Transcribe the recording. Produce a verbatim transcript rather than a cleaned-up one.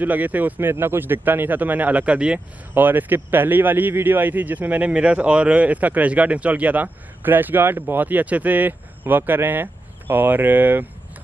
जो लगे थे उसमें इतना कुछ दिखता नहीं था, तो मैंने अलग कर दिए। और इसके पहले ही वाली ही वीडियो आई थी जिसमें मैंने मिरर्स और इसका crash guard install किया था। क्रैश गार्ड बहुत ही अच्छे से वर्क कर रहे हैं और।